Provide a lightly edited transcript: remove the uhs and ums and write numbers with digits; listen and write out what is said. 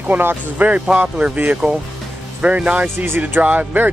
Equinox is a very popular vehicle. It's very nice, easy to drive, very